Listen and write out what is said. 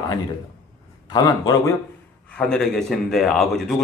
아니래요. 다만 뭐라고요? 하늘에 계신 내 아버지 누구?